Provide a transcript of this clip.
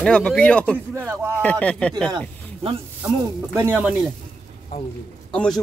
နေပပီတော့။ ကျေးဇူးလိုက်လားကွာ၊ ကျေးဇူးတင်လိုက်လား။ အမိုး ဘယ်နေရာမှာနေလဲ။ အမိုး။